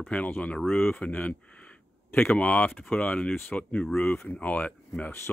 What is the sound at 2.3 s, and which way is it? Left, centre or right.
Speech, left.